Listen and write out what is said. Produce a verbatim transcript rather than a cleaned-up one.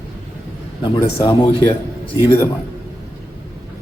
നമ്മുടെ സാമൂഹ്യ ജീവിതമാണ്.